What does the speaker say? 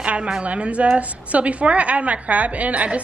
Add my lemon zest. So before I add my crab in, I just